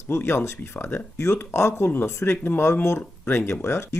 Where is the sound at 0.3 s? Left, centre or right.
Left.